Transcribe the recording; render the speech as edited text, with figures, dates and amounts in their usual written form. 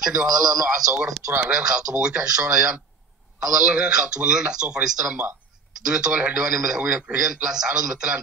Kadib hadallada noocaasa uga turaan reer Khaatumo way ka xishoonayaan. Hadalla reer Khaatumo lala dhex soo fadhiistana maaha. 17 xildhibaan iyo madaxweyne ku-xigeen Laascaanood matalaan.